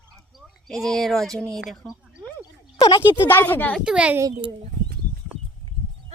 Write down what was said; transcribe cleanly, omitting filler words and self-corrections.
এই যে রজনী, এই দেখো। তো নাকি তুই দাঁড়িয়ে থাকবি? তুমি আগে দিও।